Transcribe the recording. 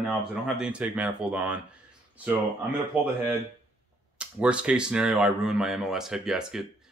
Now, because I don't have the intake manifold on. So I'm gonna pull the head. Worst case scenario, I ruin my MLS head gasket.